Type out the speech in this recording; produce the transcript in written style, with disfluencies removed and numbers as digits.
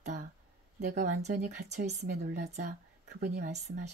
내가 완전히 갇혀 있음에 놀라자 그분이 말씀하셨다.